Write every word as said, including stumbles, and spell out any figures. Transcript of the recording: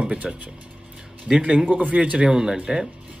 పంపించవచ్చు. దీంట్లో ఇంకొక ఫీచర్ ఏముందంటే.